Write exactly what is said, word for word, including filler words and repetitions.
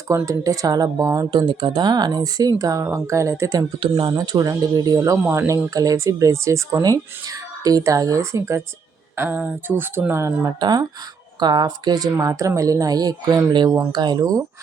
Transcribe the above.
కొని తింటే చాలా బాగుంటుంది కదా అనేసి ఇంకా వంకాయలు అయితే తెంపుతున్నాను. చూడండి వీడియోలో. మార్నింగ్ ఇంకా లేచి బ్రష్ చేసుకొని టీ తాగేసి ఇంకా చూస్తున్నాను అనమాట. ఒక హాఫ్ కేజీ మాత్రం వెళ్ళినాయి, ఎక్కువేం లేవు వంకాయలు.